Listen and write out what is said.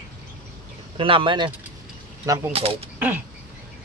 Thứ năm ấy nè, năm công cụ.